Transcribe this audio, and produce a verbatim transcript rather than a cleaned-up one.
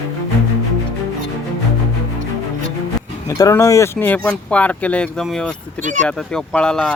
मित्रांनो, यशने हे पण पार केलं एकदम व्यवस्थितरित्या. आता तो पळाला.